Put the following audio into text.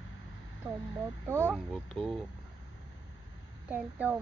トンボと。トンボと。テントウ。